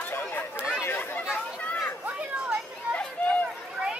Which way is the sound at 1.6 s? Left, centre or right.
Centre.